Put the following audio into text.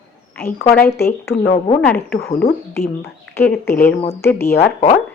এই কড়াইতে একটু লবণ আর একটু হলুদ ডিমকে তেলের মধ্যে দেওয়ার পর।